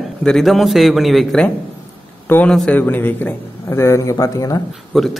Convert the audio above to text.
இந்த ரிதமும் சேவ் பண்ணி வைக்கிறேன், டோனும் சேவ் பண்ணி வைக்கிறேன். அதை நீங்கள் பார்த்தீங்கன்னா ஒரு